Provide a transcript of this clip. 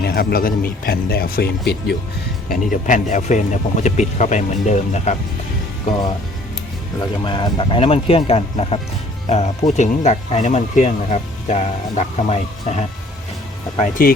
นะครับเราก็จะมีแผ่นไดอะเฟรมปิดอยู่อย่างนี้เดี๋ยวแผ่นไดอะเฟรมเนี่ยผมก็จะปิดเข้าไปเหมือนเดิมนะครับ ก็ เราจะมาดักไอ้น้ำมันเครื่องกันนะครับ พูดถึงดักไอ้น้ำมันเครื่องนะครับ จะดักทำไมนะฮะ ไปที่